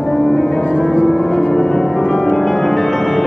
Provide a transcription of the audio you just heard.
(no speech)